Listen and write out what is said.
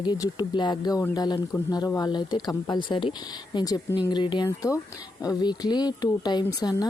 జుట్టు బ్లాక్గా ఉండాలనుకుంటున్నారో వాళ్ళైతే కంపల్సరీ నేను చెప్పిన ఇంగ్రీడియంట్స్తో వీక్లీ 2 టైమ్స్ అన్న.